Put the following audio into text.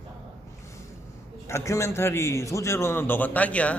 다큐멘터리 소재로는 너가 딱이야.